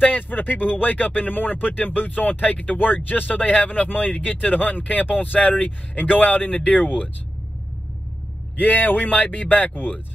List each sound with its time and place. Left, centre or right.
0.0 s speech: left
8.5 s speech: left